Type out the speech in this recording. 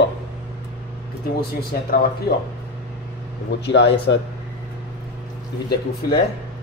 Ó, aqui tem um ossinho central aqui, ó. Eu vou tirar essa, dividir aqui o filé.